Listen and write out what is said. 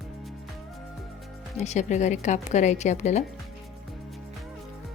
अशा प्रकारे काप करायचे आपल्याला.